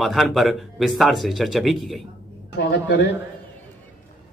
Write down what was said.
समाधान पर विस्तार से चर्चा भी की गई। स्वागत करें।